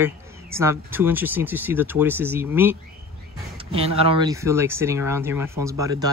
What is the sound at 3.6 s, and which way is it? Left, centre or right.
Speech, centre.